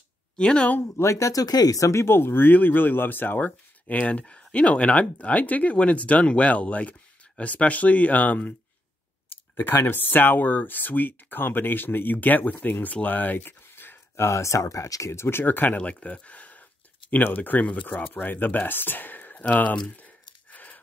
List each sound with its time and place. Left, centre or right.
0.4 s speech: centre
0.7 s speech: left
1.1 s speech: left
2.0 s speech: left
9.3 s clicking: left
9.8 s speech: left
15.4 s speech: left
20.5 s gasp: left